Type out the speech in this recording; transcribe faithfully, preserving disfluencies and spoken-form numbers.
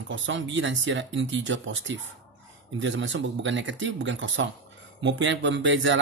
Kosong, B dan C adalah integer positif. Integer maksud bukan negatif, bukan kosong. Mempunyai pembeza.